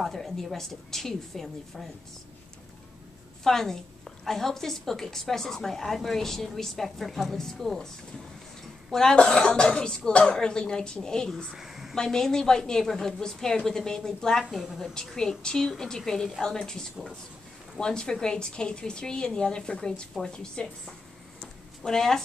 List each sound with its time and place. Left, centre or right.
0.0 s a woman's voice: centre
3.4 s a woman's voice: centre
8.9 s a woman's voice: centre
11.5 s a sound: centre
11.9 s a woman's voice: centre
14.4 s a woman's voice: centre
15.0 s a woman's voice: centre